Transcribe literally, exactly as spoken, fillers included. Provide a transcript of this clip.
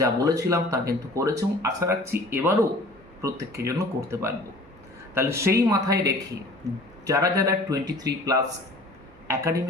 যা বলেছিলাম তা কিন্তু করেছে এবং আশা রাখছি এবারও প্রত্যেকের জন্য করতে পারবো। তাহলে সেই মাথায় রেখে যারা যারা twenty three plus academy.